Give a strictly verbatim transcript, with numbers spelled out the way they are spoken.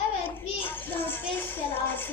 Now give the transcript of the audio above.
Evet, bir dört beş ya da altı.